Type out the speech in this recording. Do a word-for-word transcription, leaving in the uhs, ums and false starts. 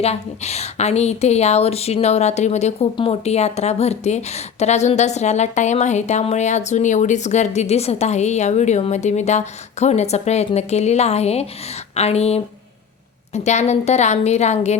आहे. आणि इथे यावर्षी नवरात्रीमध्ये खूप मोठी यात्रा भरते. तर अजून दसऱ्याला टाईम आहे, त्यामुळे अजून एवढीच गर्दी दिसत आहे. या व्हिडिओमध्ये मी दाखवण्याचा प्रयत्न केलेला आहे. आणि त्यानंतर आम्ही रांगेने.